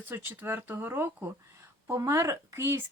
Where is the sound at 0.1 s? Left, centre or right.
Right.